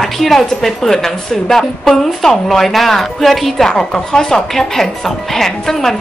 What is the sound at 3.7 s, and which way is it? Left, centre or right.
A woman's voice, centre.